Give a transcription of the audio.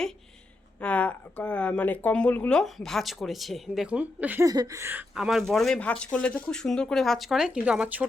মানে কম্বলগুলো ভাঁজ করেছে। দেখুন, আমার বড় মেয়ে ভাঁজ করলে তো খুব সুন্দর করে ভাঁজ করে, কিন্তু আমার ছোট।